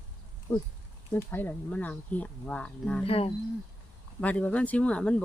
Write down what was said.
อุ้ย มันไผล่ะนี่มานั่งเฮียงว่านะ ค่ะ บาดนี้ว่ามันสิเมื่อมัน